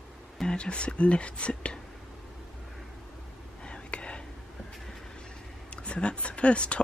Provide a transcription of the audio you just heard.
And it just lifts it. There we go. So that's the first top.